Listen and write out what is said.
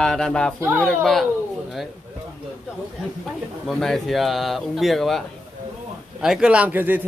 Đàn bà phụ nữ đấy các bạn. Đấy. Mâm này thì uống bia các bạn. Ấy cứ làm kiểu gì thì.